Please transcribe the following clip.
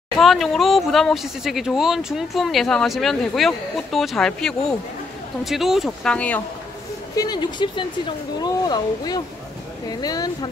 화환용으로 부담 없이 쓰시기 좋은 중품 예상하시면 되고요. 꽃도 잘 피고 덩치도 적당해요. 키는 60cm 정도로 나오고요. 대는